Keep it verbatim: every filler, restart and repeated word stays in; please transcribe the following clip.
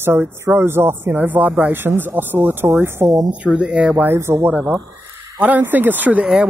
So it throws off, you know, vibrations, oscillatory form through the airwaves or whatever. I don't think it's through the airwaves.